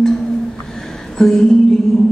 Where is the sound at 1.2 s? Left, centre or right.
Centre.